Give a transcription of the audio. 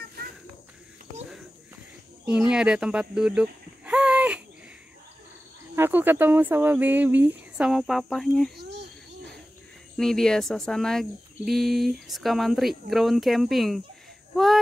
Ini ada tempat duduk. Hai. Aku ketemu sama baby, sama papahnya. Ini dia suasana di Sukamantri ground camping. Wah,